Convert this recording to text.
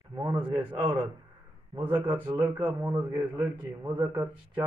مونث گٔیَس عورت۔ مذکر چھُ لڑکا، مونث گٔیَس لڑکی۔ مذکر چھُ۔